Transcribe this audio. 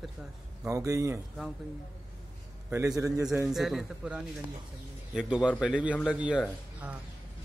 प्रकाश। गांव के ही हैं? गांव के ही हैं। पहले से रंजिश है इनसे? पहले से पुरानी रंजिश चल रही है। एक दो बार पहले भी हमला किया है? हाँ।